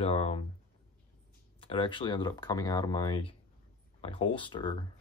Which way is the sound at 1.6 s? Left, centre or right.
Centre.